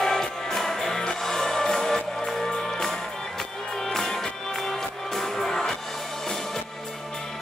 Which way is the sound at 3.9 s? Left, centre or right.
Centre.